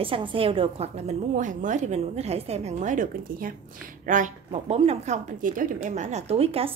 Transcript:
Săn sale được, hoặc là mình muốn mua hàng mới thì mình vẫn có thể xem hàng mới được anh chị ha. Rồi 1450 anh chị chốt giùm em mã là túi cá.